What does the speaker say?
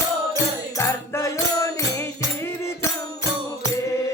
కర్తయో నీ జీవితము.